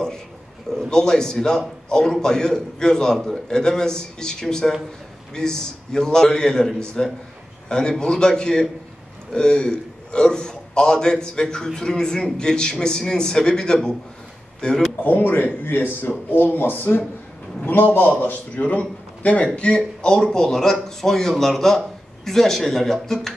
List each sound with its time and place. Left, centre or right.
0.7 s a man's voice: centre
15.0 s a man's voice: left; by 23.3 s centre